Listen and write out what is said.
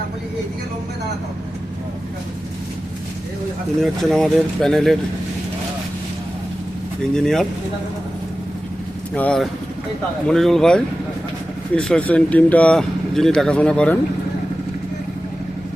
ইনি হচ্ছেন আমাদের প্যানেলের ইঞ্জিনিয়ার। আর মনিরুল ভাই ইনস্টলেশন টিমটা যিনি দেখাশোনা করেন।